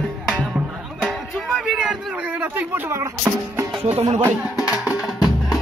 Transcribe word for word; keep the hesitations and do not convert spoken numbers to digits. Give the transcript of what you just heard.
சும்மா வீடியோ எடுத்து கிடக்குறா, தூக்கி போட்டு வாங்கடா. சோத்தமணி பாடி.